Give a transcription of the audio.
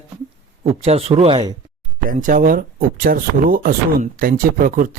उपचार सुरू आहे. त्यांच्यावर उपचार सुरू असून त्यांची प्रकृती.